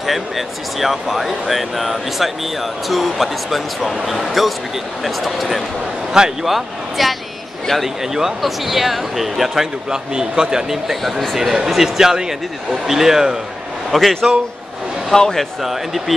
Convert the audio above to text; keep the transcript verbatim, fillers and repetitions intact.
Camp at C C R five, and uh, beside me are two participants from the Girls Brigade. Let's talk to them. Hi, you are? Jia Ling. Jia Ling, and you are? Ophelia. Okay, they are trying to bluff me because their name tag doesn't say that. This is Jia Ling and this is Ophelia. Okay, so how has uh, N D P